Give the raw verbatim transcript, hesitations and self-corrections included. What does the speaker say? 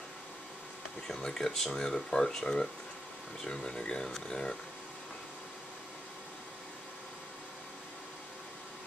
You can look at some of the other parts of it. Zoom in again there.